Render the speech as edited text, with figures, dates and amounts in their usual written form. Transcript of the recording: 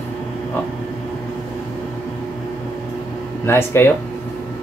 Oh. Nice kayo.